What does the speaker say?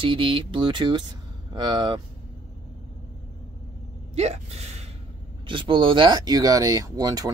CD, Bluetooth. Yeah. Just below that, you got a 120.